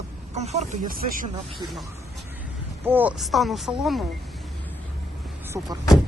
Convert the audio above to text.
Комфорту є все, що необхідно. По стану салону супер.